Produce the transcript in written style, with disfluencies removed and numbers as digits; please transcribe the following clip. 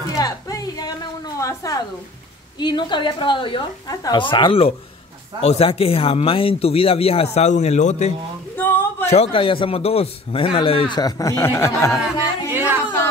Decía, pues, hágame uno asado. Y nunca había probado yo hasta ahora. ¿Asarlo? O sea que jamás en tu vida habías asado un elote. No, por Choca, ya somos dos. Bueno, le he dicho.